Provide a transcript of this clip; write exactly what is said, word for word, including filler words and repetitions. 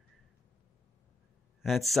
That's